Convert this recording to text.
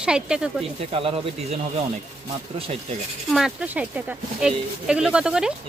60 টাকা করে। তিনটে কালার হবে, ডিজাইন হবে অনেক, মাত্র 60 টাকা। মাত্র 60 টাকা। এগুলো কত করে?